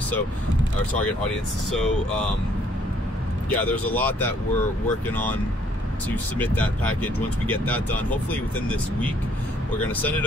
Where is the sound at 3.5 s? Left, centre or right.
Centre.